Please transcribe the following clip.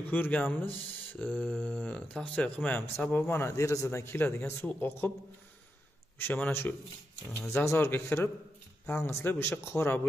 Ko'rganmiz, tavsiya qilmaymiz. Sababi mana derazadan keladigan suv oqib, o'sha mana shu зазор ga kirib, pang'islab o'sha qora.